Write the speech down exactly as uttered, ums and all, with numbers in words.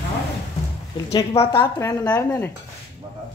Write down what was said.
Ele tinha que botar a trena, né, neném? Botar.